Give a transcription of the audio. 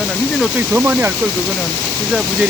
민주노총이 더 많이 할 걸 그거는 의사 부재리.